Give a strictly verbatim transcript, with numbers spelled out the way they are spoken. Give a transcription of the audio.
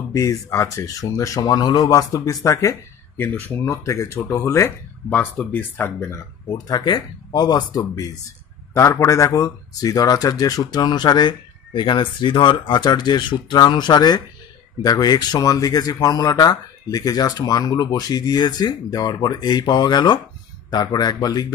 বীজ আছে। শূন্যের সমান হলেও বাস্তব বীজ থাকে, কিন্তু শূন্য থেকে ছোট হলে বাস্তব বীজ থাকবে না, ওর থাকে অবাস্তব বীজ। তারপরে দেখো শ্রীধর আচার্যের সূত্রানুসারে, এখানে শ্রীধর আচার্যের সূত্রানুসারে দেখো এক্স সমান লিখেছি ফর্মুলাটা, লিখে জাস্ট মানগুলো বসিয়ে দিয়েছি, দেওয়ার পর এই পাওয়া গেল। তারপরে একবার লিখবে।